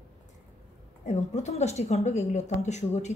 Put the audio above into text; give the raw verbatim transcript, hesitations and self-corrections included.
এবং প্রথম দশটি খণ্ডক এগুলি অত্যন্ত সুগঠিত।